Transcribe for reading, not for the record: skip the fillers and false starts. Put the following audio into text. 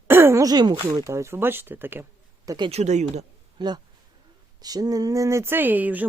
Може, і мухи літають, ви бачите таке? Таке чудо-юдо. Гля. Ще не це, і вже.